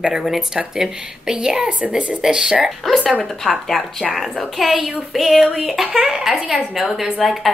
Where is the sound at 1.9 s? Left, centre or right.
Right.